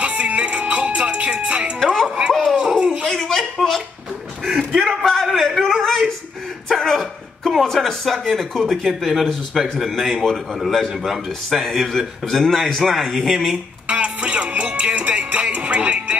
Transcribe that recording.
Pussy nigga, Kunta Kinte. Oh, wait. Get up out of there. Do the race. Turn up. Come on, turn a sucker into Kunta Kinte. No disrespect to the name or the legend, but I'm just saying it was a nice line. You hear me? Free young Mook and Day Day.